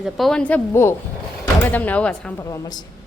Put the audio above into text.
પવન છે બહુ. હવે તમને અવાજ સાંભળવા મળશે.